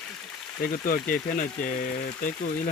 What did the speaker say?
Peb kuj tuaj ua ke thiab no ces peb kuj ib leeg.